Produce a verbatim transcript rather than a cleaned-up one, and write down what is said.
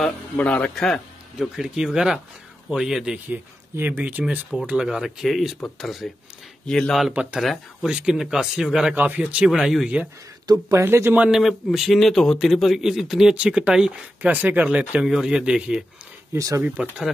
बना रखा है जो खिड़की वगैरह। और ये देखिए, ये बीच में सपोर्ट लगा रखी है इस पत्थर से, ये लाल पत्थर है और इसकी नक्काशी वगैरह काफी अच्छी बनाई हुई है। तो पहले जमाने में मशीनें तो होती नहीं, पर इतनी अच्छी कटाई कैसे कर लेते होंगे। और ये देखिए, ये सभी पत्थर।